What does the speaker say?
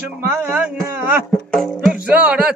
Ko'p.